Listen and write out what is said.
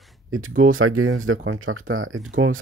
It goes against the contractor, it goes